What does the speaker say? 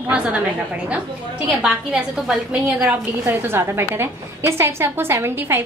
बहुत ज़्यादा महंगा पड़ेगा, ठीक है। बाकी वैसे तो बल्क में ही अगर आप डील करें तो ज़्यादा बेटर है। इस टाइप से आपको 75।